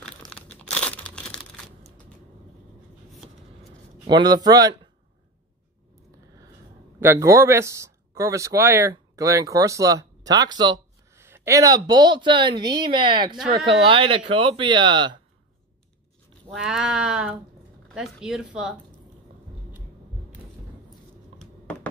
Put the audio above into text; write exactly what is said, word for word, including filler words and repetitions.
One to the front. Got Gorebyss, Corvisquire, Galarian Corsola, Toxel, and a Boltund V MAX nice. For Kaleidocopia. Wow, that's beautiful.